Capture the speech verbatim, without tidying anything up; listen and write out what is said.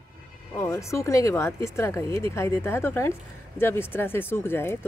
और सूखने के बाद इस तरह का ये दिखाई देता है। तो फ्रेंड्स, जब इस तरह से सूख जाए तो।